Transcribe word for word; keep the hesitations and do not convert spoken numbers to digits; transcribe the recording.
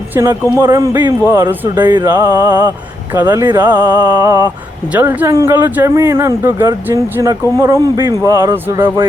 కుమరం భీం వారసుడైరా కదలిరా. జల్ జంగల్ జమీన్ అంటూ గర్జించిన కుమరం భీం వారసుడవై.